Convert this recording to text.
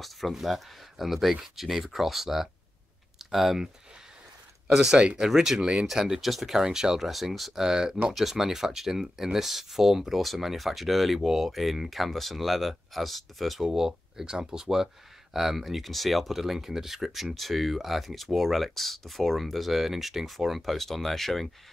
The front there, and the big Geneva cross there. As I say, originally intended just for carrying shell dressings, not just manufactured in this form, but also manufactured early war in canvas and leather, as the First World War examples were. And you can see, I'll put a link in the description to, I think it's War Relics, the forum. There's an interesting forum post on there showing